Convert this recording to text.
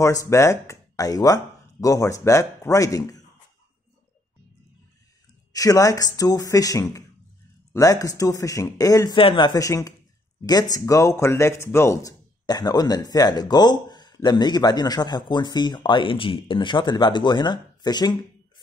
Horseback، أيوه، go horseback riding. She likes to fishing. Likes to fishing. إيه الفعل مع fishing؟ Get، go، collect، build. إحنا قلنا الفعل go لما يجي بعدين نشاط هيكون فيه ing. النشاط اللي بعد go هنا fishing.